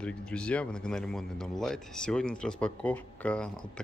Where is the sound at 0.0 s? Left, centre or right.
Centre.